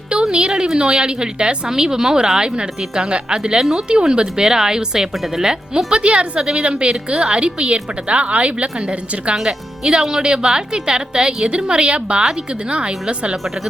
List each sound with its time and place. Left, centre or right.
0.1 s a sound: right
0.8 s a woman's voice: right
6.0 s a woman's voice: right
9.3 s a woman's voice: right